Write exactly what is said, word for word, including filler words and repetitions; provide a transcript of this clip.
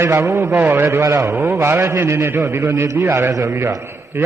ပါဘူးပေါ့ပေါ့ပဲသူကတော့ဟိုဘာပဲဖြစ်နေနေတော့ဒီလိုနေပြီးတာပဲဆိုပြီးတော့။